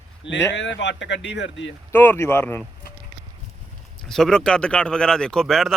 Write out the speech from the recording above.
لیوے دے وٹ کڈھی پھردی آ۔ تور دی باہر نوں۔ سو ویرو، قد کاٹھ وغیرہ دیکھو بیٹھ دا۔